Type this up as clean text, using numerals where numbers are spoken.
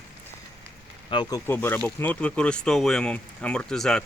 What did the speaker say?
Алкокобер або кнот використовуємо, амортизатор.